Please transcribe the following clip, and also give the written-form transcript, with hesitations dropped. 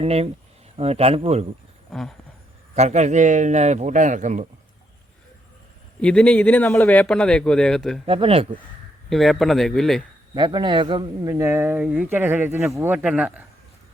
എണ്ണയും തണുപ്പ് കൊടുക്കും. കർക്കിടകത്തിൽ പൂട്ടാൻ നടക്കുമ്പോൾ. ഇതിന് നമ്മൾ വേപ്പെണ്ണ തേക്കുമോ ദേഹത്ത്? വേപ്പെണ്ണ വെക്കും. ഈ വേപ്പെണ്ണ തേക്കും ഇല്ലേ? വേപ്പെണ്ണ തേക്കും. പിന്നെ ഈച്ചയുടെ ശല്യത്തിന് പൂവത്തെണ്ണ.